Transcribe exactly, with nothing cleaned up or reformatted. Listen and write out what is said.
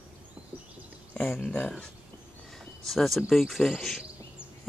And uh, so that's a big fish.